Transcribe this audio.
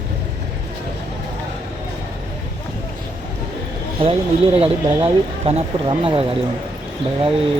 ಅದಾಗಿ ಇಲ್ಲಿರೋ ಗಾಡಿ ಬೆಳಗಾವಿ ಖಾನಾಪುರ ರಾಮನಗರ ಗಾಡಿ ಒಂದು ಬೆಳಗಾವಿ.